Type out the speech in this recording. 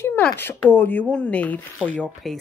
Much all you will need for your piece.